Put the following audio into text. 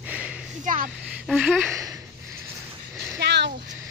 Good job. Uh-huh. Now.